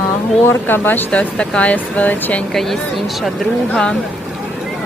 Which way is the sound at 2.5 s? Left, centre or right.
Centre.